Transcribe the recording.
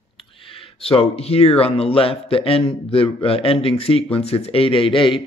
So here on the left, the ending sequence, it's 888.